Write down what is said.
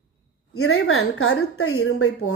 இறைவன் கருத்த இரும்பை.